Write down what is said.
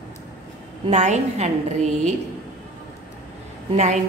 900. 9.